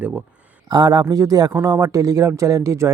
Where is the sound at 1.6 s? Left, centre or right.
Right.